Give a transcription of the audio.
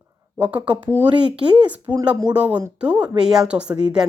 ఒక్కొక్క పూరీకి స్పూన్ల మూడో వంతు వేయాల్సి వస్తుంది. ఇది.